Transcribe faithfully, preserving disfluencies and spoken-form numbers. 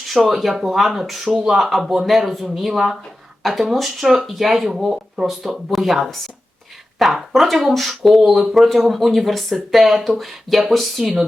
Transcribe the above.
Що я погано чула або не розуміла, а тому, що я його просто боялася. Так, протягом школи, протягом університету я постійно